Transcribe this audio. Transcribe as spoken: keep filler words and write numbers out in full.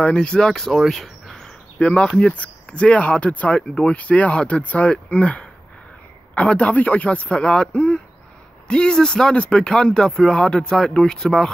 Ich sag's euch. Wir machen jetzt sehr harte Zeiten durch, sehr harte Zeiten. Aber darf ich euch was verraten? Dieses Land ist bekannt dafür, harte Zeiten durchzumachen.